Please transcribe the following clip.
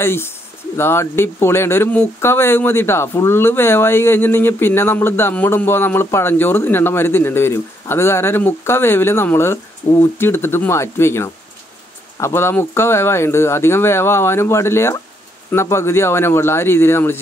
ഇത് അടിപൊളിയുണ്ട്. ഒരു മുക്ക വേവ് മതിട്ടാ. ഫുള്ള് വേവായി കഴിഞ്ഞിട്ടുണ്ടെങ്കിൽ പിന്നെ നമ്മൾ ദമ്മിടുമ്പോൾ നമ്മൾ പഴഞ്ചോറ് തിന്നേണ്ട മാതിരി തിന്നേണ്ടി വരും. അത് കാരണം ഒരു മുക്ക വേവിൽ നമ്മൾ ഊറ്റിയെടുത്തിട്ട് മാറ്റി വെക്കണം. അപ്പോൾ അത് ആ മുക്ക വേവായുണ്ട്. അധികം വേവാവാനും പാടില്ല, എന്നാൽ പകുതി ആവാനും പാടില്ല. ആ രീതിയിൽ നമ്മൾ.